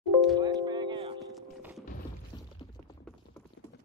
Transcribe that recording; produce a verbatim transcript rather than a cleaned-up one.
Flashbang out.